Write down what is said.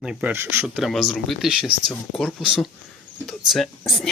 Найперше, що треба зробити ще з цього корпусу, то це зняти.